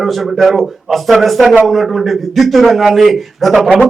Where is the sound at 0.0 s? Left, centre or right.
Centre.